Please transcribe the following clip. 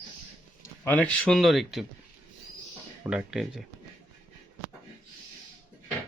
অনেক সুন্দর একটি প্রোডাক্ট এই যে।